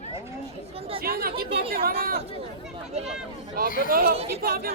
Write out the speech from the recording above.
지은아, 키퍼 앞에 봐라. 키퍼 앞에.